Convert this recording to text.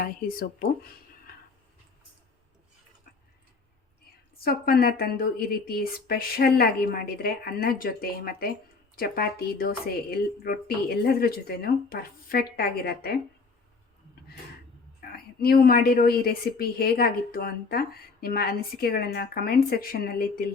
ಈ ಸೊಪ್ಪನ್ನು ತಂದು ಈ ರೀತಿ ಸ್ಪೆಷಲ್ಲಾಗಿ ಮಾಡಿದರೆ ಅನ್ನದ ಜೊತೆ ಮತ್ತು ಚಪಾತಿ, ದೋಸೆ, ರೊಟ್ಟಿ ಎಲ್ಲದರ ಜೊತೆನೂ ಪರ್ಫೆಕ್ಟಾಗಿರತ್ತೆ. ನೀವು ಮಾಡಿರೋ ಈ ರೆಸಿಪಿ ಹೇಗಾಗಿತ್ತು ಅಂತ ನಿಮ್ಮ ಅನಿಸಿಕೆಗಳನ್ನು ಕಮೆಂಟ್ ಸೆಕ್ಷನ್ನಲ್ಲಿ ತಿಳಿಸಿ.